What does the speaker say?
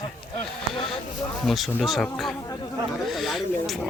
মোচনটো চাওক।